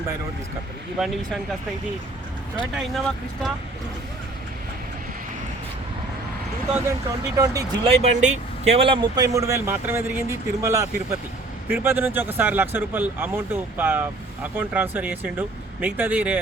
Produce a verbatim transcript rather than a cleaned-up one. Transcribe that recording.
By road తీసుకొస్తారు. ఈ బండి విషయానికి వస్తే ఇది Toyota Innova Crysta two thousand twenty twenty July బండి, కేవలం ముప్పై మూడు వేలు మాత్రమే తిరిగింది. తిరుమల తిరుపతి తిరుపతి నుంచి ఒకసారి లక్ష రూపాయలు amount account transfer చేసిండు. మిగతాది.